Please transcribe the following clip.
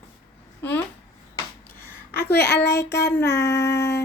หืม อะคุยอะไรกันมา